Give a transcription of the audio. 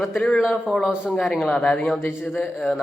ഇത്തരത്തിലുള്ള ഫോളോവേഴ്സും കാര്യങ്ങളും, അതായത് ഞാൻ ഉദ്ദേശിച്ചത്.